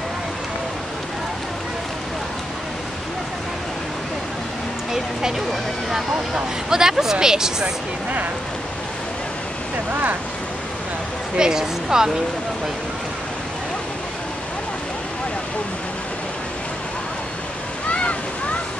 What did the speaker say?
Ele prefere o outro, acho que ele dá. Vou dar pros peixes. Aqui, né? Você não acha? Os peixes comem, pelo menos.